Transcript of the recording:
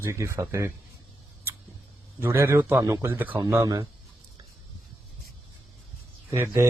جی کی فتح۔ جڑے رہو، تہانوں کجھ دکھاؤنا میں۔ تے۔